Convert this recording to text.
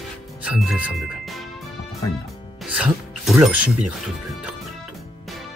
3300円。高いな。俺らが新品で買っとるぐらい高くと。